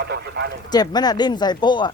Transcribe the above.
เจ็บไหมน่ะดิ้นใส่โป๊ะอะ